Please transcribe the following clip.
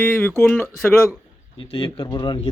विकून सगळं. इथं एकरभर रान.